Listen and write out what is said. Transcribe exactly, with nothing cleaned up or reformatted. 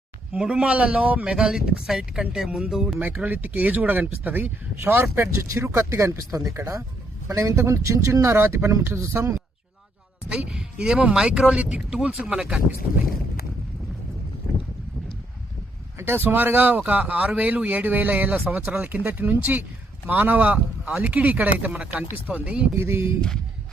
ముడుమాలలో megalithic site కంటే ముందు microlithic age కూడా కనిపిస్తుంది. షార్ప్ ఎడ్జ్ చిరు కత్తి కనిపిస్తుంది ఇక్కడ. మనం ఇంతకుముందు చిన్న చిన్న రాతి పనిముట్లు చూసాం. ఇదేమో మైక్రోలిథిక్ టూల్స్ మనకు కనిపిస్తున్నాయి. అంటే సుమారుగా ఒక ఆరు వేలు ఏడు వేల ఏళ్ళ సంవత్సరాల కిందటి నుంచి మానవ అలికిడి ఇక్కడైతే మనకు కనిపిస్తోంది. ఇది.